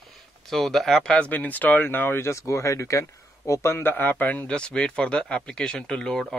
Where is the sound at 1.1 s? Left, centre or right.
Left.